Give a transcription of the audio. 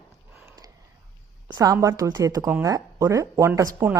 சாம்பார் தூள் சேர்த்துக்கோங்க. ஒரு 1.5 ஸ்பூன்.